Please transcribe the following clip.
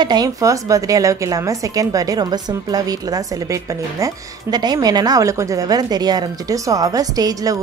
இந்த time first birthday அளவுக்கு இல்லாமல் செகண்ட் பர்த்டே ரொம்ப சிம்பிளாக வீட்டில் தான் செலிப்ரேட் பண்ணியிருந்தேன். இந்த டைம் என்னென்னா அவளுக்கு கொஞ்சம் விவரம் தெரிய ஆரம்பிச்சிட்டு, ஸோ அவள் ஸ்டேஜில்.